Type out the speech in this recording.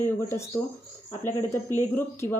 वयोगट असतो. आपल्याकडे तर प्ले ग्रुप किंवा.